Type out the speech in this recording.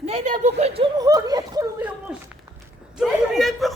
Nene bugün Cumhuriyet kuruluyormuş. Cumhuriyet mi?